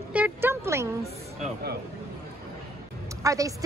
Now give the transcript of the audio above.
They're dumplings. Oh. Are they still?